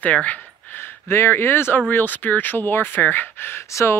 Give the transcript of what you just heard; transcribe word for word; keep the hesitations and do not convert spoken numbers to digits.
There. There is a real spiritual warfare. So